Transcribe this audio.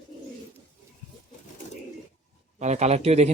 পায়রার কালারটিও দেখে।